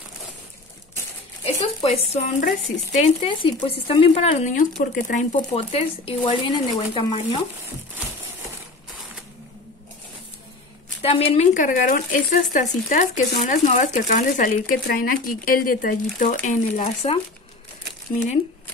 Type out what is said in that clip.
Estos pues son resistentes y pues están bien para los niños porque traen popotes, igual vienen de buen tamaño. También me encargaron estas tacitas que son las nuevas que acaban de salir, que traen aquí el detallito en el asa. Miren.